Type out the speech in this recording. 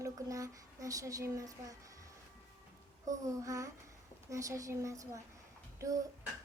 Lugna, nasza ziemia zła. Hu, hu, ha, nasza ziemia zła. Du.